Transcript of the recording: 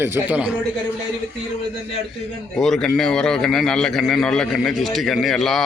சுத்தணும். ஊரு கண்ணு, உறவு கண்ணு, நல்ல கண்ணு, நொல்ல கண்ணு, திஷ்டி கண்ணு, எல்லா.